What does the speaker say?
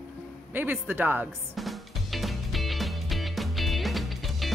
Maybe it's the dogs.